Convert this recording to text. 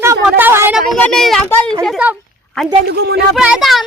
మొత్తం ఆయన ముంగనే ఇదంతా తీసేస్తాం. అంతెందుకు మున్నా? ఇప్పుడైతే.